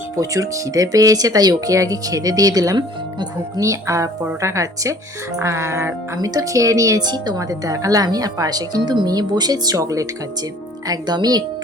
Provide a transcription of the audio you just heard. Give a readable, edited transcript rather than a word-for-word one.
প্রচুর খিদে পেয়েছে, তাই ওকে আগে খেতে দিয়ে দিলাম। ঘুগনি আর পরোটা খাচ্ছে, আর আমি তো খেয়ে নিয়েছি, তোমাদের দেখালামই। আর পাশে কিন্তু মেয়ে বসে চকলেট খাচ্ছে, একদমই একটু।